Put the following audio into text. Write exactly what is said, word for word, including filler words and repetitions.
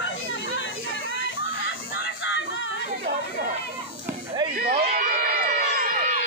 There you go.